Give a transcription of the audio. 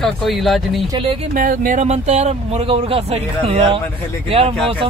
का कोई इलाज नहीं चलेगी। मेरा मन तो यार मुर्गा उर्गा सही कर रहा यार, मौसम।